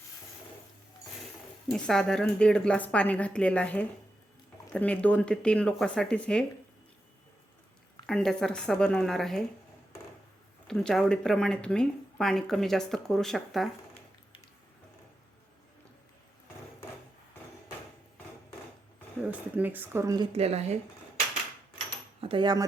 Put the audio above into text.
मी साधारण 1.5 ग्लास पाणी घातलेलं आहे. तर मी 2 ते 3 लोकांसाठीच हे अंड्याचा रस्सा बनवणार आहे. तुमच्या आवडीप्रमाणे तुम्ही पाणी कमी जास्त करू शकता. व्यवस्थित मिक्स करून घेतलेलं आहे. आता यामध्ये.